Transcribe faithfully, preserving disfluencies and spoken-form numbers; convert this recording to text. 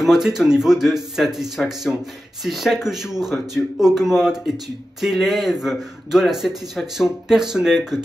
Augmenter ton niveau de satisfaction. Si chaque jour tu augmentes et tu t'élèves dans la satisfaction personnelle que